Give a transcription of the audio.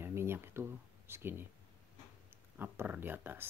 Minyak itu segini, upper di atas.